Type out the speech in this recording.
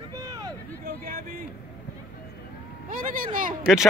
Put it in there. Good try.